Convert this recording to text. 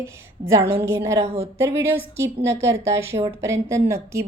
जाणून घेणार आहोत. तर व्हिडिओ स्किप न करता शेवटपर्यंत नक्की.